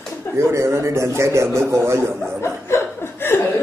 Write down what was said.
屌你啦！啲靚仔靚女個個一樣樣啊！